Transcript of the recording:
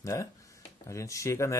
Né? A gente chega